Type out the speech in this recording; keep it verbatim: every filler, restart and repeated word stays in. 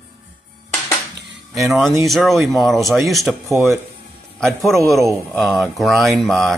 And on these early models, I used to put, I'd put a little uh, grind mark.